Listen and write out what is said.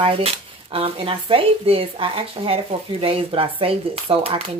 And I saved this. I actually had it for a few days, but I saved it so I can